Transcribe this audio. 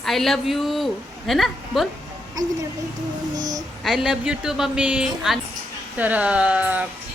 I love you है ना, बोल. I love you too, mummy. आणि तर.